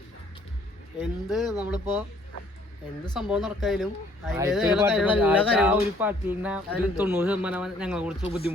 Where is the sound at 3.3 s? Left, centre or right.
Centre.